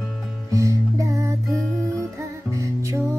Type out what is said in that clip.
Đã thứ tha cho.